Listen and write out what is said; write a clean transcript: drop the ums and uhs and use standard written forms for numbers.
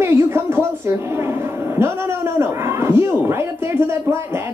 Here, you come closer. No, no, no, no, no. You, right up there to that black.